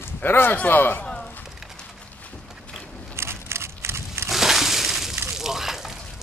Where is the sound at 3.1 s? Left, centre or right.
Right.